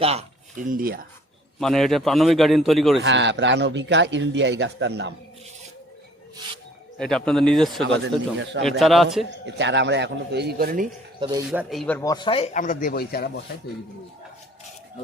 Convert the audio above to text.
India. মানে এটা প্রাণবিক garden তৈরি করেছে? হ্যাঁ, প্রাণবিকা ইন্ডিয়া এই গাছটার নাম। এটা আপনাদের নিজস্ব গাছ, তাই তো? আমাদের নিজস্ব, আমরা এর চারা আছে? এর চারা আমরা এখনো তৈরি করিনি, তবে এইবার বর্ষায় আমরা দেবো, এই চারা বর্ষায় তৈরি করবো এই চারা।